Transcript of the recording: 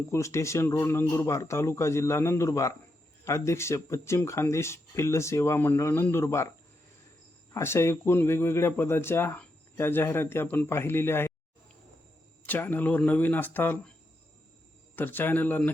संकुल, station road, Nandurbar, तालुका जिल्हा नंदुरबार. अध्यक्ष, पश्चिम खानदेश भिल्ल सेवा मंडळ, नंदुरबार. अशा एकूण वेगवेगळ्या पदाच्या या जाहिराती आपण पाहिलेल्या आहेत. चॅनलवर नवीन असताल तर चॅनलला.